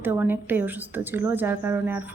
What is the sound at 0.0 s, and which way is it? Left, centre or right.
A woman's voice, centre.